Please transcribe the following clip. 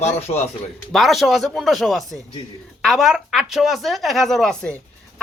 1200 আছে ভাই। 1200 আছে, 1500 আছে। জি জি। আবার 800 আছে, 1000 আছে।